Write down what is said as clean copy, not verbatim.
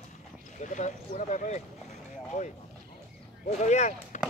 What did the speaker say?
Una para Voy. Voy, Fabián.